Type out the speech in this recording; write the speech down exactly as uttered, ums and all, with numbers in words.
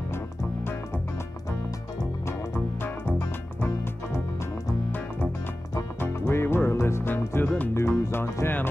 We were listening to the news on Channel.